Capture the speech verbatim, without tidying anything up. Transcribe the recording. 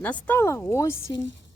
Настала осінь.